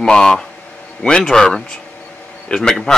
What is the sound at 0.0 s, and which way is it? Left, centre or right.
Speech, centre.